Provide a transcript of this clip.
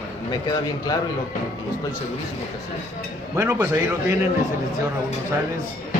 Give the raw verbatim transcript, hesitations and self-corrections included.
Me queda bien claro y, lo, y estoy segurísimo que así es. Bueno, pues ahí lo tienen, es el licenciado Raúl González.